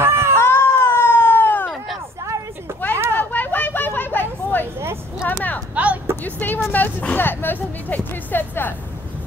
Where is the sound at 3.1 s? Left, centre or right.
Left.